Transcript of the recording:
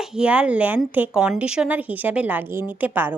Hair লেন্থে conditioner হিসাবে লাগিয়ে নিতে পারো।